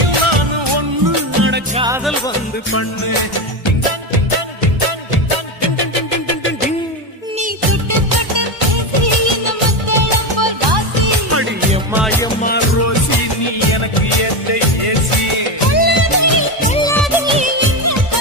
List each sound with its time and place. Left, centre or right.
0.0 s music: right
1.4 s music: centre
3.6 s music of bollywood: left
7.9 s music: right
11.0 s music: right
11.7 s music: centre
12.4 s music: centre
13.2 s music: left
16.6 s music of bollywood: centre
17.4 s music: centre